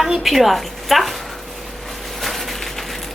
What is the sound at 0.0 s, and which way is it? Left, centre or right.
A woman's voice, centre.